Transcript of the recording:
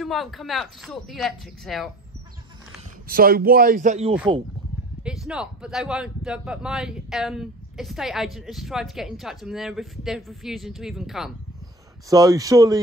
Won't come out to sort the electrics out. So why is that your fault? It's not, but they won't. But my estate agent has tried to get in touch with them, and they're refusing to even come. So surely.